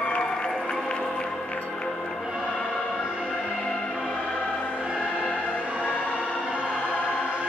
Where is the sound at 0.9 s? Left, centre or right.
Left.